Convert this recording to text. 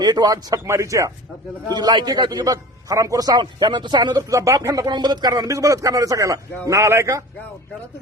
नीट वाघ छक मारीच्या. तुझी लायकी काय तुझी बघ. हरामखोर सावंत. त्यानंतर सांगणार तुझा बाप ह्यांना कोणाला मदत करणार? मीच मदत करणार आहे सगळ्याला. नालाय का?